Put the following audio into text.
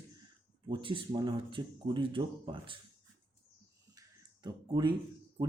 25 মানে হচ্ছে 20 যোগ 5। তো 20।